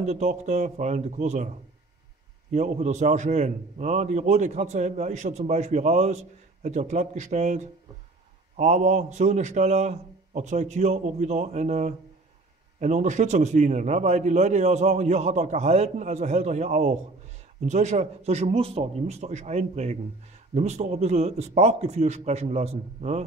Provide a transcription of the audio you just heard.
Dochte, fallende Kurse. Hier auch wieder sehr schön. Ja, die rote Kerze wäre ich ja zum Beispiel raus, hätte ja glatt gestellt. Aber so eine Stelle erzeugt hier auch wieder eine Unterstützungslinie, ne? Weil die Leute ja sagen, hier hat er gehalten, also hält er hier auch. Und solche Muster, die müsst ihr euch einprägen. Und ihr müsst auch ein bisschen das Bauchgefühl sprechen lassen. Ne?